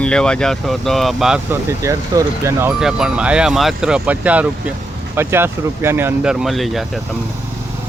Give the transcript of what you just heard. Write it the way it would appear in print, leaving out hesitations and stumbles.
લેવા જશો તો 1200થી 1300 રૂપિયાનો આવશે, પણ આયા માત્ર 50 રૂપિયા, 50 રૂપિયાની અંદર મળી જશે તમને.